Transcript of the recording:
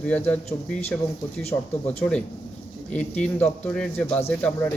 2024 এবং 25 অর্থ বছরে এই তিন দপ্তরের যে বাজেট আমরা।